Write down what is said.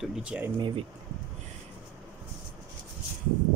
Untuk DJI Mavic.